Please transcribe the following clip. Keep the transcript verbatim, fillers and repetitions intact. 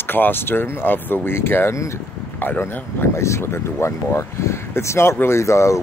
Costume of the weekend. I don't know. I might slip into one more. It's not really the